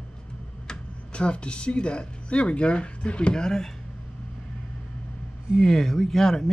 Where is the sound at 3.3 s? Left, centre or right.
Centre.